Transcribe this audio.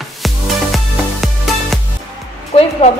कोई प्रॉब्लम।